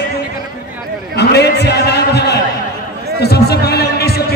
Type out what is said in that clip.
अंग्रेज से आजाद भेलै तो सबसे पहले 1900।